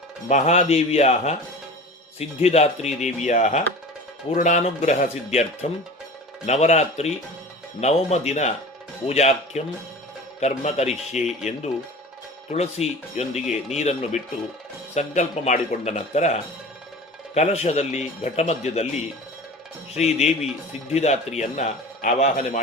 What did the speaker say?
ಮಹಾದೇವಿಯಾಹ ಸಿದ್ಧಿದಾತ್ರಿ ದೇವಿಯಾಹ ಪೂರ್ಣಾನುಗ್ರಹ ಸಿದ್ಧ್ಯರ್ಥಂ ನವರಾತ್ರಿ ನವಮ ದಿನ ಪೂಜಾಖ್ಯಂ ಕರ್ಮ ಕರಿಷ್ಯೆ ಎಂದು ತುಳಸಿಯೊಂದಿಗೆ ನೀರನ್ನು ಬಿಟ್ಟು ಸಂಕಲ್ಪ ಮಾಡಿಕೊಂಡ ನಂತರ ಕಲಶದಲ್ಲಿ ಘಟಮಧ್ಯದಲ್ಲಿ ಶ್ರೀದೇವಿ ಸಿದ್ಧಿದಾತ್ರಿಯನ್ನು ಆವಾಹನೆ.